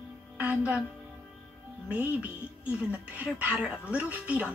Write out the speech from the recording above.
And, maybe even the pitter-patter of little feet on